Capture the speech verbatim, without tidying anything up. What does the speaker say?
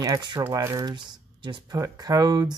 Extra letters, just put codes.